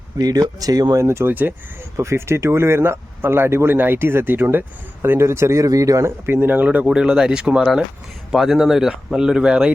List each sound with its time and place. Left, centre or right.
0.2 s speech: right
1.0 s speech: right
1.3 s speech: right
2.0 s speech: right
5.6 s speech: right
6.1 s speech: right
6.7 s speech: centre